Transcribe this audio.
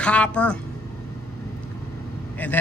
Copper, and then